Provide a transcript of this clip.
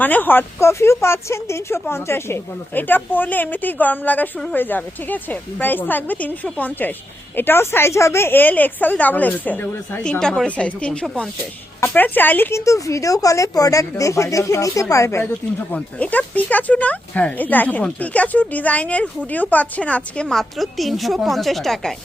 মানে হট কফিও পাচ্ছেন 350-এ। এটা পরলে এমনিতেই গরম লাগা শুরু হয়ে যাবে, ঠিক আছে? প্রাইস থাকবে 350। এটাও সাইজ হবে L, XL, double XL, তিনটা করে সাইজ, 350। আপনারা চাইলে কিন্তু ভিডিও কলে প্রোডাক্ট দেখে দেখে নিতে পারবেন। 350। এটা পিকাচু না? হ্যাঁ, এই দেখেন, 350। পিকাচু ডিজাইনের হুডিও পাচ্ছেন আজকে মাত্র 350 টাকায়।